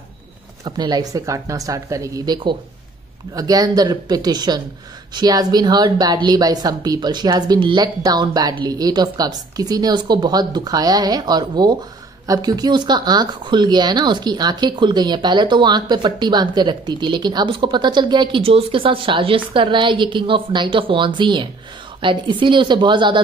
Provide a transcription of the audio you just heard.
अपने लाइफ से काटना स्टार्ट करेगी। देखो, again the repetition, she has been hurt badly by some people, she has been let down badly, Eight of Cups। किसी ने उसको बहुत दुखाया है और वो अब क्योंकि उसका आंख खुल गया है ना, उसकी आंखें खुल गई हैं। पहले तो वो आंख पे पट्टी बांध कर रखती थी, लेकिन अब उसको पता चल गया है कि जो उसके साथ साजिश कर रहा है ये King of Knight of Wands ही है, एंड इसीलिए उसे बहुत ज्यादा।